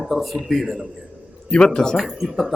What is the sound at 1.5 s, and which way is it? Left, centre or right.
Speech, centre.